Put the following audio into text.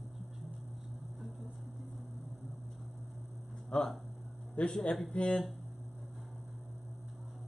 All right, there's your EpiPen.